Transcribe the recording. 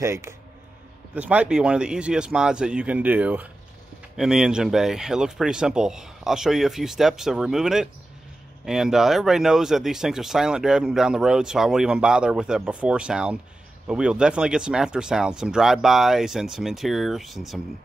Take. This might be one of the easiest mods that you can do in the engine bay. It looks pretty simple. I'll show you a few steps of removing it. And everybody knows that these things are silent driving down the road, so I won't even bother with a before sound. But we will definitely get some after sound, some drive-bys and some interiors and some